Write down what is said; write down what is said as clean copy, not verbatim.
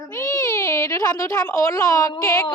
นี่ดูทำดูทำโอ้หล่อเก๊ก